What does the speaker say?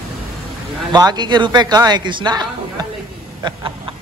बाकी के रुपए कहाँ है कृष्णा?